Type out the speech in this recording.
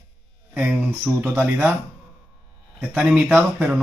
En su totalidad están imitados, pero no.